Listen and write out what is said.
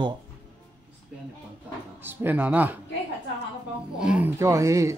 Spain a na. Kei hi.